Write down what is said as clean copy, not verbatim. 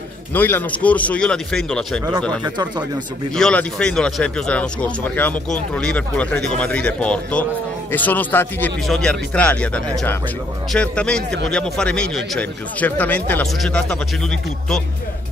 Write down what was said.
Noi l'anno scorso, io la difendo la Champions. Però qualche torto l'abbiamo subito. Io la difendo la Champions dell'anno scorso perché avevamo contro Liverpool, Atletico Madrid e Porto e sono stati gli episodi arbitrali a danneggiarci. Certamente vogliamo fare meglio in Champions, certamente la società sta facendo di tutto.